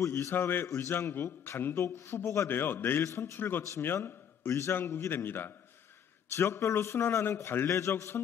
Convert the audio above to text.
이사회 의장국 단독 후보가 되어 내일 선출을 거치면 의장국이 됩니다. 지역별로 순환하는 관례적